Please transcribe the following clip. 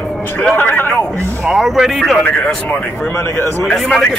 You already know. You already know. Free my nigga S Money. Free my nigga S Money. S Money.